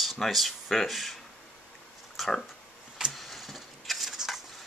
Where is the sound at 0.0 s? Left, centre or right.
Centre.